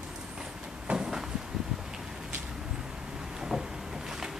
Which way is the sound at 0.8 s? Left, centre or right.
Centre.